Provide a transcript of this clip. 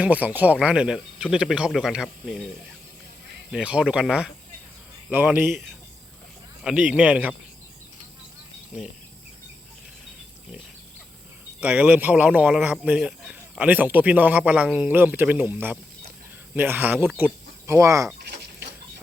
ทั้งหมดสองคอกนะเนี่ยชุดนี้จะเป็นคอกเดียวกันครับนี่ นี่คอกเดียวกันนะ แล้วก็อันนี้ อีกแม่หนึงครับ นี่ ไก่ก็เริ่มเข้าเล้านอนแล้วนะครับนี่อันนี้สองตัวพี่น้องครับกำลังเริ่มจะเป็นหนุ่มนะครับ เนี่ยหางกุดๆเพราะว่า